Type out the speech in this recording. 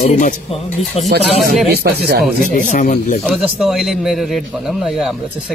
20-25 सामान। अब जस्तो अहिले मेरो रेट भनौँ न, यो हाम्रो चाहिँ।